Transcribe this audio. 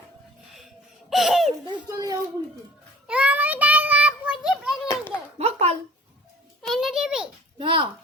চলে যাবো পুরীতে। আমাকে তাহলে প্রদীপ এনে দে। ভাগ পাল। এনে দিবি? না।